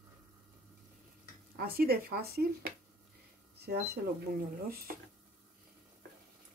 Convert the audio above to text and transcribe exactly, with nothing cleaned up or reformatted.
Así de fácil se hacen los buñuelos.